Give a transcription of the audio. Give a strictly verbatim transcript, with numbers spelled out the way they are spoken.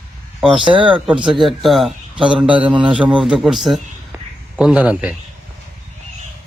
আসে করছে কি একটা সাধারণ ডায়েরি মানে সম্ভবত করছে। কোন থানাতে?